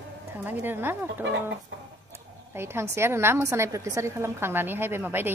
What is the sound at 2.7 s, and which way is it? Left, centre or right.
A woman's voice, right.